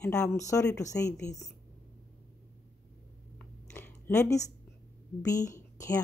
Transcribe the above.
And I'm sorry to say this. Ladies, be careful.